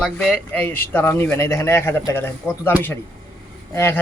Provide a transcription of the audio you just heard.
লাগবে এই তারা নিবেন। এই দেখেন 1000 টাকা, দেখেন কত দামি শাড়ি, এক।